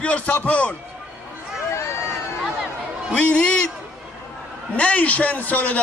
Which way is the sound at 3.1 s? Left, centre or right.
Centre.